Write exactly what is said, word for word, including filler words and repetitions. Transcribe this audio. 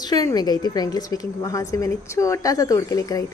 Restaurant में गई थी, फ्रेंकली स्पीकिंग, वहाँ से मैंने छोटा सा तोड़ के लेकर आई थी।